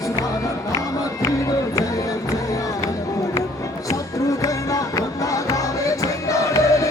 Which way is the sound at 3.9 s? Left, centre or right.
Left.